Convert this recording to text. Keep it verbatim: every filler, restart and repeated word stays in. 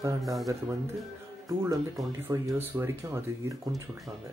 ஆகிறது வந்து டூலேருந்து twenty five years வரைக்கும் அது இருக்குன்னு சொல்கிறாங்க.